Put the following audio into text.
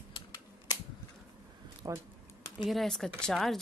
और ये रहा इसका चार्ज।